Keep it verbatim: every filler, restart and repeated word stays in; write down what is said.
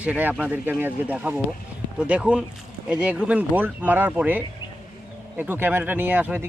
সেটাই আপনাদেরকে আমি আজকে দেখাবো। তো দেখুন, এই যে এগ্রোমিন গোল্ড মারার পরে একটু ক্যামেরাটা নিয়ে আসো এদিকে।